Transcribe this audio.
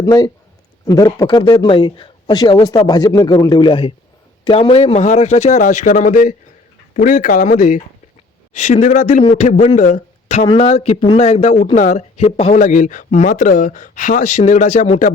नाही, धर पकडता येत नाही, अशी अवस्था भाजपने करून ठेवली आहे. त्यामुळे महाराष्ट्राच्या राजकारणामध्ये पुढील काळामध्ये शिंदेगटातील मोठे बंड थांबणार की पुन्हा एकदा उठणार हे पाहावं लागेल. मात्र हा शिंदेगटाच्या मोठ्या.